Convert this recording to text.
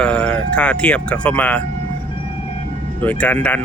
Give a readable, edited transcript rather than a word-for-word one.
ท่าเทียบกลับเข้ามา โดยการดัน